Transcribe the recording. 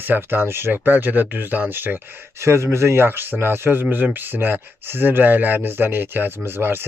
Səhv danışırıq, bəlkə də düz danışırıq. Sözümüzün yaxşısına, sözümüzün pisinə sizin rəylərinizdən ehtiyacımız var.